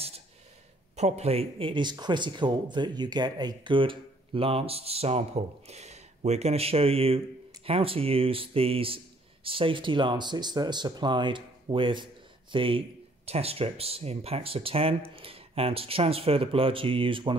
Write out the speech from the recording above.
Properly, it is critical that you get a good lanced sample. We're going to show you how to use these safety lancets that are supplied with the test strips in packs of 10, and to transfer the blood you use one